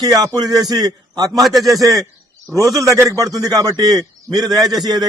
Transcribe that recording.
అప్పులు చేసి ఆత్మహత్య చేసే రోజుల దగ్గరికి పడుతుంది. కాబట్టి మీరు దయచేసి ఏదైతే